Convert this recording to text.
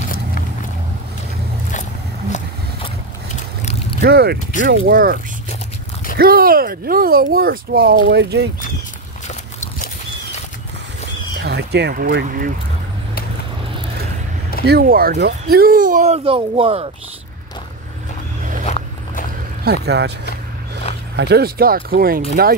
Good, you're the worst. Good, you're the worst, Waluigi. I can't believe you. You are the worst. My God. I just got clean and now